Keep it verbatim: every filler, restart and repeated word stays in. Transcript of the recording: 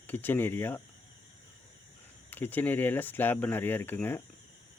Kitchen area. Kitchen ஏரியாவில் slab நிறையா இருக்குங்க.